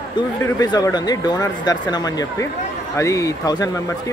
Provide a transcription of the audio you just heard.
250 rupees ఒకటి ఉంది donors దర్శనం అని చెప్పి, అది 1000 మెంబర్స్కి.